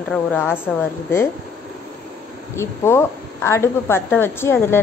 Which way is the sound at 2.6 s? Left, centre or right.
Centre.